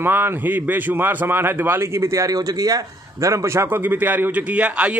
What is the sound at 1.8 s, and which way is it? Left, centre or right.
A man's voice, right.